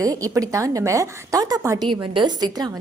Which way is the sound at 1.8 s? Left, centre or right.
Right.